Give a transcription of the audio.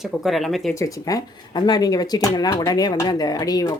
Cooker எல்லாமே தேய்ச்சி வச்சுப்பேன். அது மாதிரி நீங்கள் வச்சுட்டிங்கன்னா உடனே வந்து அந்த அடி.